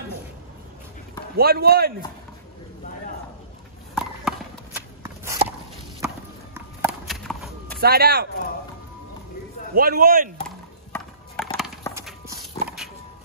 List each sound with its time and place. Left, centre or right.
1.3 s speech: right
3.9 s a sound: centre
5.0 s walk: centre
5.9 s horse: centre
7.8 s speech: right
9.8 s speech: right
10.9 s a sound: centre